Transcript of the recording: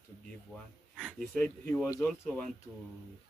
To give one. He said he was also want to.